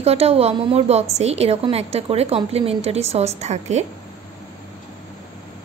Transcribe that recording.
কটা ওয়ামোমোর বক্সেই এরকম একটা করে কমপ্লিমেন্টারি সস থাকে।